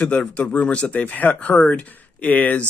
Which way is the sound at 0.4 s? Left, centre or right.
Left.